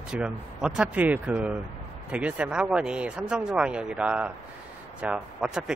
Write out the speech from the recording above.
지금 어차피 그 대균쌤 학원이 삼성중앙역이라 제가 어차피